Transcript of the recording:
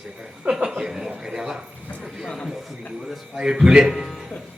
काय मोकऱ्याला पाय ठुले.